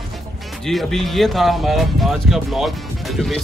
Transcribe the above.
जी अभी ये था हमारा आज का ब्लॉग जो।